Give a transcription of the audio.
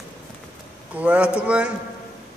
Go achter me.